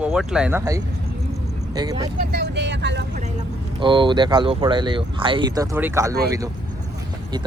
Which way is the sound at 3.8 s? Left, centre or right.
Centre.